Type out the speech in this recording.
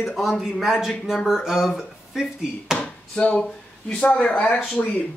On the magic number of 50. So you saw there I actually